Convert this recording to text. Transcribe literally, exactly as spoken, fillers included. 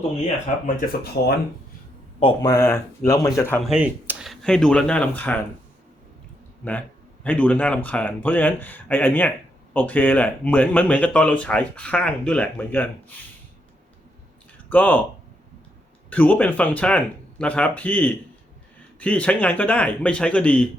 ตรงนี้อะครับ มันจะสะท้อน ออกมาแล้วมันจะทำให้ให้ดูแล้วน่ารำคาญ นะ ให้ดูแล้วน่ารำคาญ เพราะฉะนั้นไอ้อันเนี้ยโอเคแหละ เหมือนมันเหมือนกับตอนเราฉายข้างด้วยแหละเหมือนกัน ก็ ถือว่าเป็นฟังก์ชันนะครับที่ ที่ใช้งานก็ได้ไม่ใช้ก็ดี